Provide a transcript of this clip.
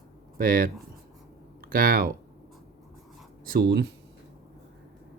8 9 0